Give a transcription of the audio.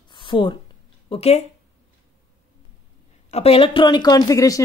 4. Okay, அப்போ electronic configuration.